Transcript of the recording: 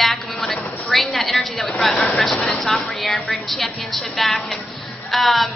Back, and we want to bring that energy that we brought our freshman and sophomore year and bring the championship back. And